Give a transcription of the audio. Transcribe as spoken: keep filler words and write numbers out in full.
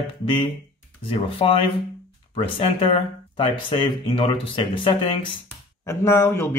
B zero five, press enter, type save in order to save the settings. And now you'll be